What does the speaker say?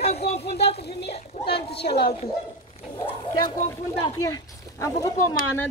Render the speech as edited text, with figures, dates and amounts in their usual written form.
Te-am confundat cu femeia, cu tanti cealaltă. Te-am confundat, ia. Am făcut pomană.